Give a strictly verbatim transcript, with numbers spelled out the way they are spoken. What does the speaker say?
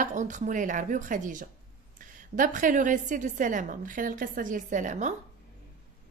Entre مولاي العربي وخديجة. D'après le récit de سلامه، من خلال القصة ديال سلامه.